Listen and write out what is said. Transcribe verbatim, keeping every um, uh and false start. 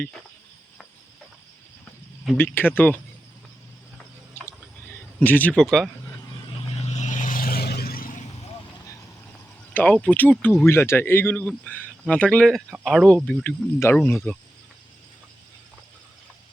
বিখ্যাত ঝিঝি পোকা। তাও প্রচুর টু হুইলার যায়, এইগুলো না থাকলে আরও বিউটি দারুণ হতো।